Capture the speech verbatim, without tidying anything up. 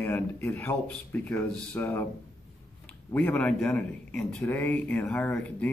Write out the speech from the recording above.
And it helps because uh, we have an identity. And today in higher academia,